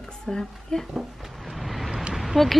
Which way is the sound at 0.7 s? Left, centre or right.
Left.